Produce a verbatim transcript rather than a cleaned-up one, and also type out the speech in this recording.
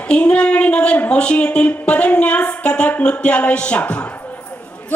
इंद्रायणी नगर, मोशी येथील पदन्यास कथक नृत्यालय शाखा.